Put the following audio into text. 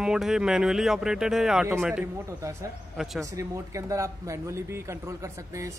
Mode है, manually operated है या ऑटोमेटिक? रिमोट होता है सर। अच्छा। इस रिमोट के अंदर आप मैनुअली भी कंट्रोल कर सकते हैं।